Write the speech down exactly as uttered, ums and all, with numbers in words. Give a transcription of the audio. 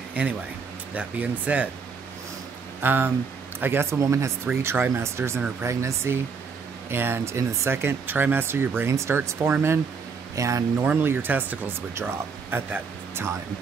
Anyway, that being said, um, I guess a woman has three trimesters in her pregnancy, and in the second trimester, your brain starts forming, and normally your testicles would drop at that time.